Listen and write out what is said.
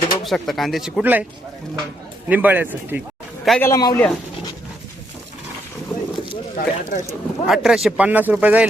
बघू शकता कांद्याची. कुठला आहे? निंबाळ्याचं. ठीक. काय गेला माऊल्या? 1850 रुपये जाईल.